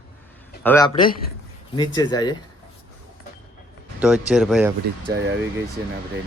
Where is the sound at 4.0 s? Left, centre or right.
Centre.